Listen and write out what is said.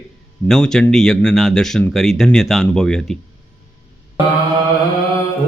નવચંડી યજ્ઞના દર્શન કરી ધન્યતા અનુભવી હતી.